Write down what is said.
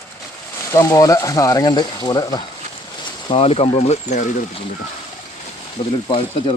ഇഷ്ടം പോലെ നാരങ്ങ ഉണ്ട്. അതുപോലെ അതാ 4 കമ്പ് നമ്മൾ ലെയർ ചെയ്തെടുത്തിട്ടുണ്ട് കേട്ടോ. അപ്പോൾ ഇതിലൊരു പഴുത്ത ചെറു.